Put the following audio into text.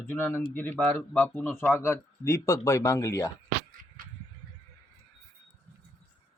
અર્જુનાનંદગીરી બાપુનું સ્વાગત દીપકભાઈ માંગલિયા.